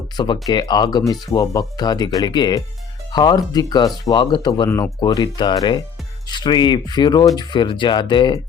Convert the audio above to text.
ಉತ್ಸವಕ್ಕೆ ಆಗಮಿಸುವ ಭಕ್ತಾದಿಗಳಿಗೆ ಹಾರ್ದಿಕ ಸ್ವಾಗತವನ್ನು ಕೋರಿದ್ದಾರೆ ಶ್ರೀ ಫಿರೋಜ್ ಫಿರ್ಜಾದೆ.